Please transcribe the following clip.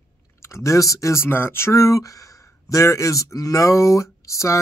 This is not true. There is no